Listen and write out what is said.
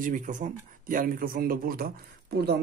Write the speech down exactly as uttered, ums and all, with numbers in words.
Mikrofon. Diğer mikrofon da burada. Buradan.